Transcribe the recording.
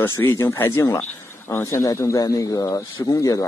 水已经排净了，现在正在那个施工阶段。